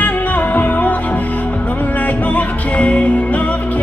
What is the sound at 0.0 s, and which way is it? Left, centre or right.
Music, left.